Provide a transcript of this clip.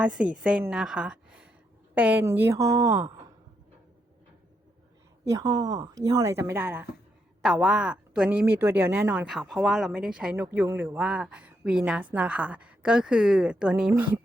สี่เส้นนะคะ เป็นยี่ห้อ อะไรจำไม่ได้ละ แต่ว่าตัวนี้มีตัวเดียวแน่นอนค่ะ เพราะว่าเราไม่ได้ใช้นกยุงหรือว่าวีนัสนะคะ ก็คือตัวนี้มี